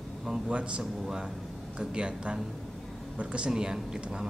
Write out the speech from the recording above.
Membuat sebuah kegiatan berkesenian di tengah.